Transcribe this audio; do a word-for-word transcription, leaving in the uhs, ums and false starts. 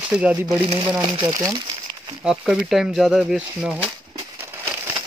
से ज़्यादा बड़ी नहीं बनानी चाहते हम, आपका भी टाइम ज़्यादा वेस्ट ना हो।